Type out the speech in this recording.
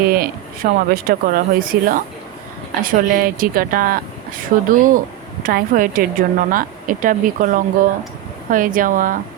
সমাবেশটা করা হয়েছিল। আসলে টিকাটা শুধু টাইফয়েডের জন্য না, এটা বিকলাঙ্গ হয়ে যাওয়া।